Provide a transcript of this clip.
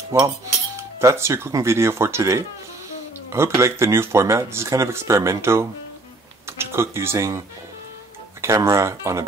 Well, that's your cooking video for today. I hope you like the new format. This is kind of experimental to cook using a camera on a